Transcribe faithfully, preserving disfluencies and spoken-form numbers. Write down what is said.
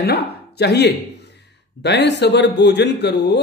रहना चाहिए। दाएं सबर भोजन करो।